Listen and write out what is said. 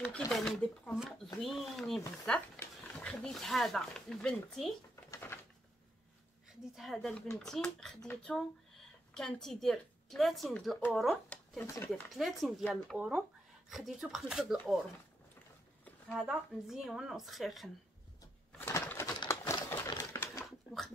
كيبانو des promos زوينين بزاف. خديت هذا لبنتي، خديته كان تيدير 30 د الاورو، كان تيدير 30 ديال الاورو، خديته ب5 د الاورو. هذا مزيون وسخيخن.